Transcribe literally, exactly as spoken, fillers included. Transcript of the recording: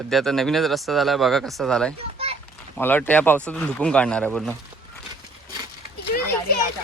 सध्या आता नवीनच रस्ता झालाय, बघा कसा झालाय. मला वाटतं या पावसातून धुपून काढणार आहे पूर्ण.